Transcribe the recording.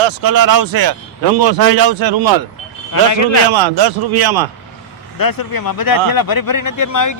10 colour આવશે, jumbo size આવશે રૂમાલ. 10 રૂપિયામાં, 10 રૂપિયામાં. 10 રૂપિયામાં બધા થેલા ભરી ભરીને અત્યારમાં આવી.